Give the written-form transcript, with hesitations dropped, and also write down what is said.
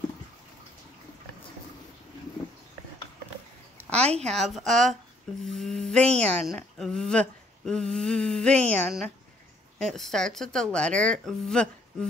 I have a van. V, van. It starts with the letter V.